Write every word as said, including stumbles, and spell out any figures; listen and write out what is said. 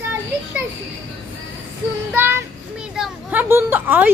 Özellikle şundan midem Ha bunda ay.